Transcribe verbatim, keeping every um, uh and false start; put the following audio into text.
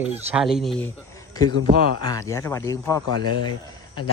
ชาลินี คือคุณพ่ออ่าเดี๋ยวสวัสดีคุณพ่อก่อนเลยอัน